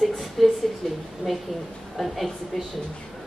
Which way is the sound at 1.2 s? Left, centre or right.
Left.